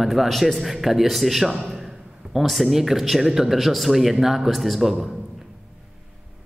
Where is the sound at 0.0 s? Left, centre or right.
Centre.